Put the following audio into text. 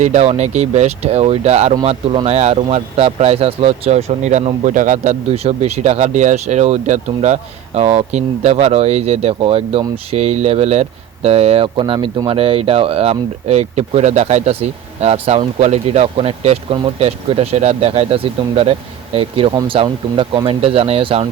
এটা অনেকেই বেস্ট ওইটা আরোমার তুলনায়। আরোমারটা প্রাইস আসলো 699 টাকা, তার 200 বেশি টাকা দিয়ে সেটা ওইটা তোমরা কিনতে পারো। এই যে দেখো একদম সেই লেভেলের। এখন আমি তোমার এটা অ্যাক্টিভ করে দেখাইতাছি, আর সাউন্ড কোয়ালিটিটা ওখানে টেস্ট করবো, টেস্ট করে সেটা দেখাইতাছি তোমরা কীরকম সাউন্ড, তোমরা কমেন্টে জানাইও সাউন্ড।